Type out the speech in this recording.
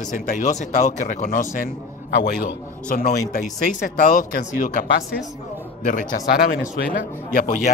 62 estados que reconocen a Guaidó. Son 96 estados que han sido capaces de rechazar a Venezuela y apoyar.